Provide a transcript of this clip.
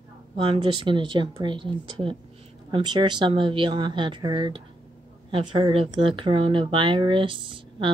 Well, I'm just going to jump right into it. I'm sure some of y'all have heard of the coronavirus.